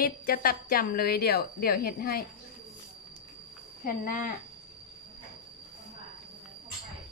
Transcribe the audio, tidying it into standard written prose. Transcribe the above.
ຈະຕັດຈ້ຳເລີຍ ດຽວເຮັດໃຫ້ແຜ່ນໜ້າ.